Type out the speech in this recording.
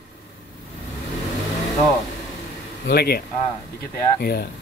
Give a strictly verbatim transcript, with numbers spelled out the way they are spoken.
Tuh. Nge-lag ya? Ah, dikit ya. Iya.